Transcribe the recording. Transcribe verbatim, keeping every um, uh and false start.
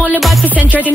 Only bad for century.